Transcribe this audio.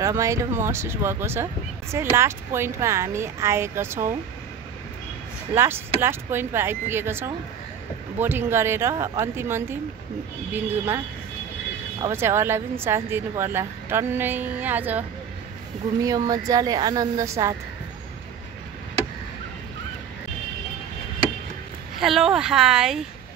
रमाइलो महसुस भएको छ। चाहिँ लास्ट पोइन्टमा हामी आएका छौँ, लास्ट पोइन्टमा आइपुगेका छौँ बोटिङ गरेर अन्तिम अन्तिम बिन्दुमा। अब चाहिँ अरूलाई पनि चान्स दिनु पर्ला। टन्नै आज घुमियो मजाले आनन्द साथ। Hello, hi.